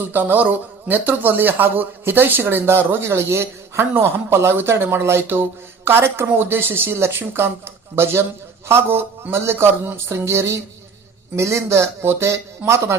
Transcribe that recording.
ಸುಲ್ತಾನ್ ಅವರು ನೇತೃತ್ವದಲ್ಲಿ ಹಾಗೂ ಹಿತೈಷಿಗಳಿಂದ ರೋಗಿಗಳಿಗೆ ಹಣ್ಣು ಹಂಪಲ ವಿತರಣೆ ಮಾಡಲಾಯಿತು. ಕಾರ್ಯಕ್ರಮ ಉದ್ದೇಶಿಸಿ ಲಕ್ಷ್ಮೀಕಾಂತ್ ಭಜನ್ ಹಾಗೂ ಮಲ್ಲಿಕಾರ್ಜುನ್ ಶೃಂಗೇರಿ, ಮಿಲಿಂದ ಪೋತೆ ಮಾತನಾಡಿದರು.